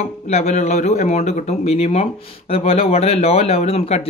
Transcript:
ലെവലുള്ള ഒരു എമൗണ്ട് കിട്ടും, മിനിമം അതുപോലെ വളരെ ലോ ലെവൽ നമുക്ക് അഡ്ജസ്റ്റ്.